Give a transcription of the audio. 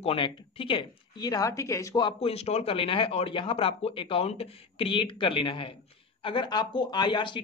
Connect, ठीक है, ये रहा, ठीक है। इसको आपको इंस्टॉल कर लेना है और यहाँ पर आपको अकाउंट क्रिएट कर लेना है। अगर आपको IRCTC।